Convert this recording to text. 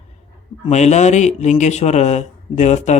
ಮೈಲಾರಿ ಲಿಂಗೇಶ್ವರ ದೇವಸ್ಥಾನ.